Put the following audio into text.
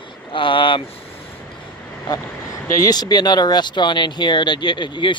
There used to be another restaurant in here that used